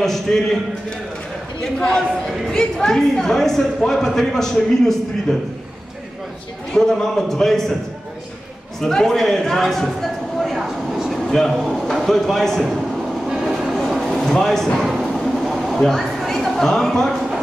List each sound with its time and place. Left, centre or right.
0.0 s a woman's voice: centre
1.6 s a woman's voice: centre
6.7 s a woman's voice: centre
8.8 s a sound: centre
11.2 s a woman's voice: centre
13.5 s music: centre
14.9 s a sound: centre